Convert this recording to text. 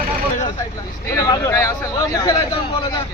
काय असेल. मुख्यालयात जाऊन बोला जा.